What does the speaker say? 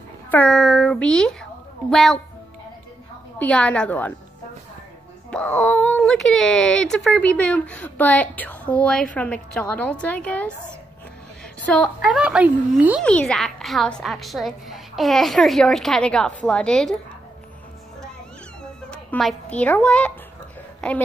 Furby. Well, we got another one. Oh, look at it. It's a Furby Boom, but toy from McDonald's, I guess. So I'm at my Mimi's house, actually, and her yard kind of got flooded. My feet are wet. I'm